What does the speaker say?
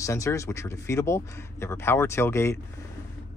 Sensors, which are defeatable. You have a power tailgate.